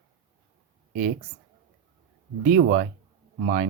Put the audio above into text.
X dy minus.